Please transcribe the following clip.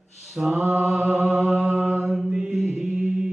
શાંતિ.